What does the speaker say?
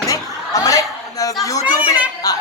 നമ്മള് യൂട്യൂബിൽ.